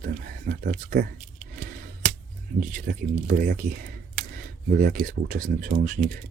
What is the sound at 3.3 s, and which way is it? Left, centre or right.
Speech, right.